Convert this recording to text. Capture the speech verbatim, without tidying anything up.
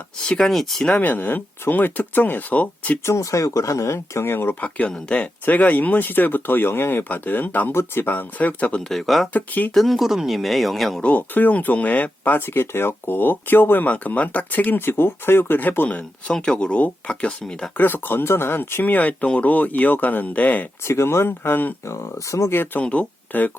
시간이 지나면은 종을 특정해서 집중 사육을 하는 경향으로 바뀌었는데, 제가 입문 시절부터 영향을 받은 남부지방 사육자분들과 특히 뜬구름님의 영향으로 소형종에 빠지게 되었고, 키워볼 만큼만 딱 책임지고 사육을 해보는 성격으로 바뀌었습니다. 그래서 건전한 취미활동으로 이어가는데 지금은 한 어, 스무 개 정도 될